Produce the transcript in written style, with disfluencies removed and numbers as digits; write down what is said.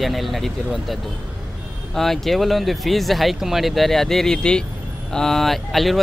ನಡೀತಿರುವಂಥದ್ದು. ಕೇವಲ ಒಂದು fees hike ಮಾಡಿದ್ದಾರೆ. ಅದೇ ರೀತಿ ಅಲ್ಲಿರುವ.